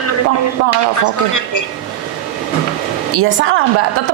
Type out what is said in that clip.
Pong, pong, oke. Iya salah, Mbak, tetap.